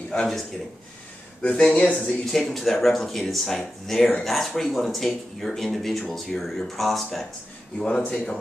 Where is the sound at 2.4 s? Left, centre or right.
Centre.